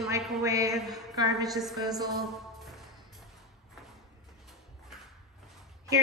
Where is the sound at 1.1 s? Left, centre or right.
Centre.